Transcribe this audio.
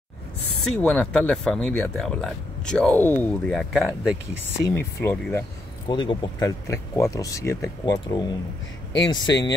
Sí, buenas tardes, familia, te habla Joe de acá de Kissimmee, Florida, código postal 34741. Enseñando.